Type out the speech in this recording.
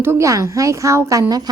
ทุกอย่างให้เข้ากันนะคะ